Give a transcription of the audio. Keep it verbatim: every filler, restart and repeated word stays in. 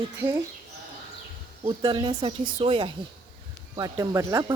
इथे उतरण्यासाठी सोय आहे वाटंबरला.